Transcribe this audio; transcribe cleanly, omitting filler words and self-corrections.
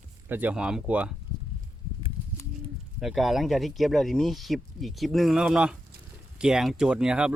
เราจะหอมกว่า แล้วก็หลังจากที่เก็บแล้วที่มีคลิปอีกคลิปหนึงนะครับเนาะ แกงโจดเนี่ยครับ